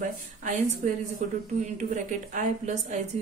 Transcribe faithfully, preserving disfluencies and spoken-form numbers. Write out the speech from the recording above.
By I N square is equal to two into bracket I plus I.